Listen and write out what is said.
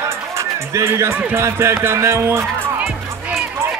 Xavier got some contact on that one.